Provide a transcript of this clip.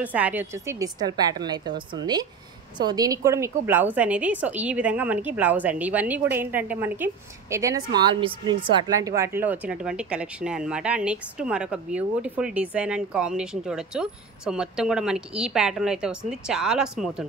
శారీ వచ్చేసి digital pattern అయితే వస్తుంది. సో దీనికి కూడా మీకు బ్లౌజ్ అనేది సో ఈ విధంగా మనకి బ్లౌజ్ అండి. ఇవన్నీ కూడా ఏంటంటే మనకి ఏదైనా స్మాల్ మిస్ప్రింట్స్ అట్లాంటి వాటిల్లో వచ్చినటువంటి కలెక్షనే అనమాట. అండ్ నెక్స్ట్ మరొక beautiful design and combination చూడొచ్చు. సో మొత్తం కూడా మనకి ఈ ప్యాటర్న్లో అయితే వస్తుంది. చాలా స్మూత్.